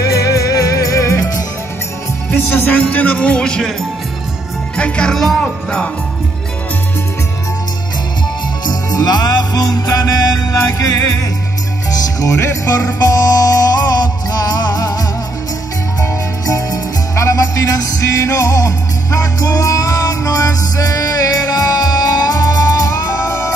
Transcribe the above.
E si sente una voce, è Carlotta. La fontanella che scorre e borbotta dalla mattina sino a quando è sera.